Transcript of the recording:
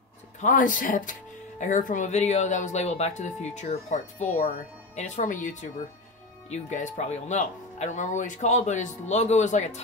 It's a concept I heard from a video that was labeled Back to the Future Part 4, and it's from a YouTuber you guys probably all know. I don't remember what he's called, but his logo is like a